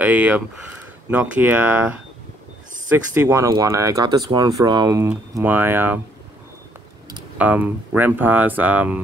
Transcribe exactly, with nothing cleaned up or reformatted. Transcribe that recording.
A um, Nokia sixty-one oh one. I got this one from my uh, um, grandpa's um,